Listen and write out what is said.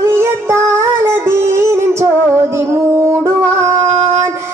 താലദീനിൻ ചോതി മൂടുവാൻ.